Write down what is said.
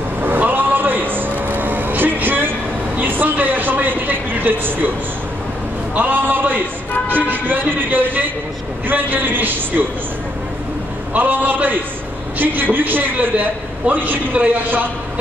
Alanlardayız. Çünkü insanca yaşama yetecek bir ücret istiyoruz. Alanlardayız. Çünkü güvenli bir gelecek, güvenceli bir iş istiyoruz. Alanlardayız. Çünkü büyük şehirlerde 12 bin lira yaşan